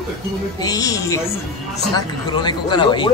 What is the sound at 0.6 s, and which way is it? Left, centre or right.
Speech, centre.